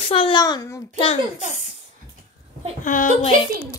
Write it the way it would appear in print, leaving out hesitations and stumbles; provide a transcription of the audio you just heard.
Salon. Thanks. Wait, Wait. Kissing.